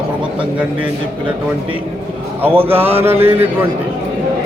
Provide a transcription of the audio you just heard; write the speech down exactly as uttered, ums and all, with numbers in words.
అప్రమత్తంగా అని చెప్పినటువంటి అవగాహన లేనటువంటి.